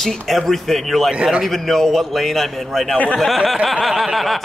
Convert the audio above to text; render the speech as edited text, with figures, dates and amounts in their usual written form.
See everything. You're like, I don't even know what lane I'm in right now. What lane?